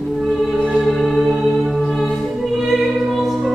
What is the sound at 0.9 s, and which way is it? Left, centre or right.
Music, centre.